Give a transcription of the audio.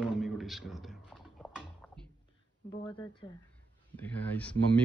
Mummy को test कराते हैं। बहुत अच्छा है। देखा गाइस, मम्मी।